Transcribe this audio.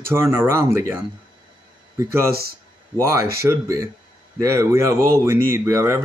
Turn around again. Because why should we? There we have all we need. We have